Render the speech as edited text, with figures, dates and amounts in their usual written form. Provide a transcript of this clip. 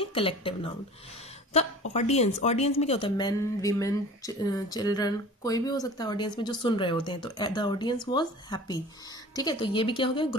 Collective noun. The audience, audience में क्या होता है? Man, women, children, कोई भी हो सकता है ऑडियंस में जो सुन रहे होते हैं। तो the audience was happy, ठीक है। तो ये भी क्या हो गया?